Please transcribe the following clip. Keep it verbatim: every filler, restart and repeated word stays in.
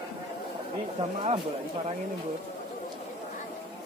Ini jam malam boleh di barang ini, Bu.